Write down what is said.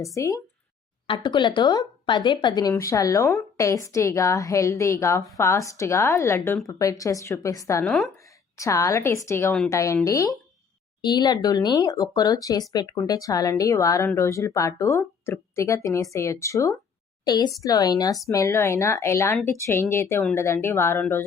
అటుకులతో 10 నిమిషాల్లో టేస్టీగా, హెల్తీగా, ఫాస్ట్గా లడ్డూని ప్రిపేర్ చేసి చూపిస్తాను. చాలా టేస్టీగా ఉంటాయండి. ఈ లడ్డూల్ని ఒక్కరోజు చేసి పెట్టుకుంటే చాలండి, వారం రోజుల పాటు తృప్తిగా తినేసేయచ్చు. టేస్ట్లో అయినా స్మెల్లో అయినా ఎలాంటి చేంజ్ అయితే ఉండదండి వారం రోజుల.